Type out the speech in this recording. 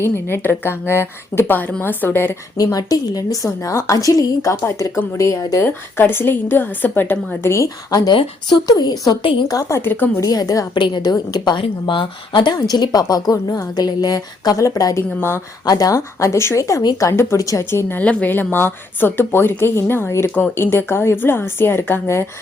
நின்றுட்டு இருக்காங்க. இங்க பாருமா சுடர், நீ மட்டும் இல்லைன்னு சொன்னா அஞ்சலியையும் காப்பாத்திருக்க முடியாது. கடைசியில இந்து ஆசைப்பட்ட மாதிரி அந்த சொத்தையும் காப்பாத்திருக்க முடியாது அப்படின்னதும், இங்க பாருங்கம்மா, அதான் அஞ்சலி பாப்பாவுக்கு ஒன்றும் ஆகலைல்ல, கவலைப்படாதீங்கம்மா. அதான் அந்த ஸ்வேதாவையும் கண்டுபிடிச்சாச்சு, நல்ல வேலைம்மா, சொத்து போயிருக்கு, என்ன ஆயிருக்கும், இந்த அக்கா எவ்வளோ ஆசையா இருக்காங்க.